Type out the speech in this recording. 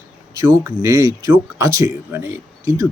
চোখ নেই, চোখ আছে মানে, কিন্তু।